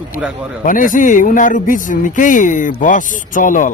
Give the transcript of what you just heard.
कुरा गर्यो। भनेपछि उनीहरू बिच निकै बहस चल्यो होला।